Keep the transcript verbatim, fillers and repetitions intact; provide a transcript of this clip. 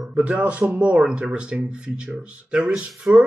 But there are some more interesting features. There is first